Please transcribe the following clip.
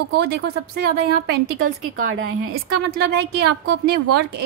को देखो सबसे ज़्यादा यहाँ पेंटिकल्स के कार्ड आए हैं। इसका मतलब है कि आपको अपने वर्क